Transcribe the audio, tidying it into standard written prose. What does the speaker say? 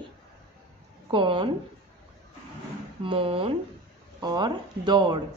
कौन, मौन और दौड़।